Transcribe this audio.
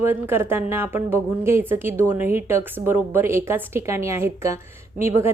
करताना आपण बघून घ्यायचं की दोनही टक्स बरोबर एकाच ठिकाणी आहेत का. मी बघा.